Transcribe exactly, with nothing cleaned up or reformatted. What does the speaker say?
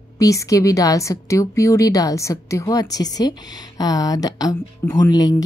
Piece के भी डाल सकते हो, प्यूरी डाल सकते हो। अच्छे से भून लेंगे।